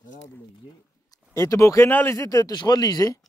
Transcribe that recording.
Ê tu bokê nalîzî tu ji xwe lîzî?